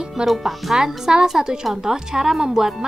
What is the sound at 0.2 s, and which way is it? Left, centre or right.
A woman's voice, right.